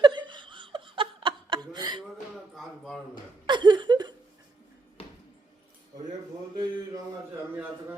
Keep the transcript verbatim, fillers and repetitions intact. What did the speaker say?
এগুলো কি বলতো না, কাজ বাড়ানো। ওই যে বলতেই রং আছে, আমি এতক্ষণ।